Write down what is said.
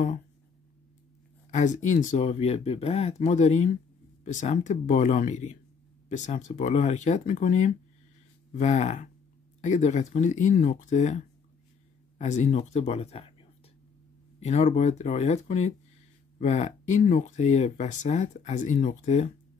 از این زاویه به بعد ما داریم به سمت بالا می‌ریم، به سمت بالا حرکت می‌کنیم و اگه دقت کنید این نقطه از این نقطه بالاتر میفته. اینا رو باید رعایت کنید و این نقطه وسط از این نقطه.